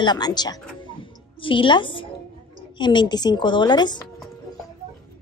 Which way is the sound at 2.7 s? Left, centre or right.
Centre.